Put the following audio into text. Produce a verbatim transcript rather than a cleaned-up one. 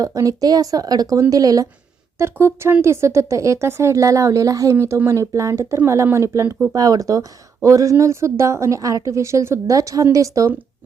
आणि ते असं अडकवून दिलेलं, तर खूप छान दिसत होतं. एका साईडला लावलेला आहे मी तो मनी प्लांट. तर मला मनी प्लांट खूप आवडतो, ओरिजिनलसुद्धा आणि आर्टिफिशियलसुद्धा छान दिसतो.